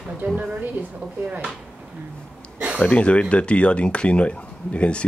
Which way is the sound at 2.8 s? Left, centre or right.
Left.